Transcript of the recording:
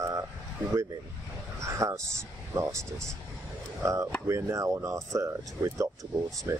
Women house masters. We're now on our third with Dr. Wardsmith.